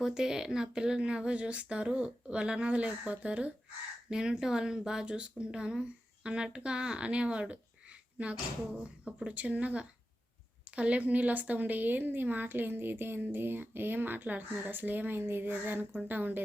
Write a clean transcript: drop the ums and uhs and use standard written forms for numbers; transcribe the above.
పోతే నా పిల్లల్ని ఎవరు చూస్తారు, వాళ్ళు అనాథలు అయిపోతారు, నేనుంటే వాళ్ళని బాగా చూసుకుంటాను అన్నట్టుగా అనేవాడు. నాకు అప్పుడు చిన్నగా కళ్ళెంట నీళ్ళు వస్తూ ఉండే, ఏంది మాటలు, ఏంది ఇదేంది, ఏం మాట్లాడుతున్నారు అసలు, ఏమైంది ఇది ఇది అనుకుంటూ ఉండేది.